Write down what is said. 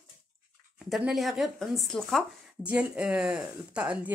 درنا ليها غير نص سلقه ديال البطاطا.